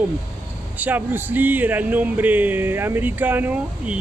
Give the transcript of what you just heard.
Ya Bruce Lee era el nombre americano y